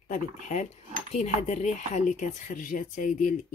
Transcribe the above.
بطبيعة الحال. كاين هاد الريحة اللي كتخرج اتاي ديال.